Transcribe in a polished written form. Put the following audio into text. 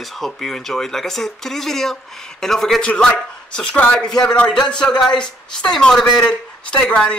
Hope you enjoyed, like I said, today's video. And don't forget to like, subscribe if you haven't already done so, guys. Stay motivated, stay grinding.